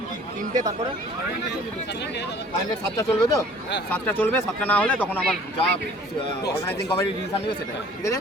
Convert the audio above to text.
3টে, তারপরে ফাইনাল 7টা চলবে তো? 7টা চলবে, 7টা না হলে তখন আবার যা organising committee decision নেবে সেটাই, ঠিক আছে?